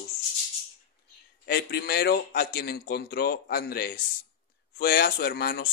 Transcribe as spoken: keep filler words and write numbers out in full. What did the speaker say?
El primero a quien encontró Andrés fue a su hermano.